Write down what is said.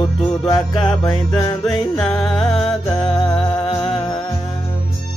Tudo acaba em dando em nada.